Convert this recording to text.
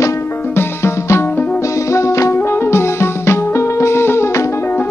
(no speech)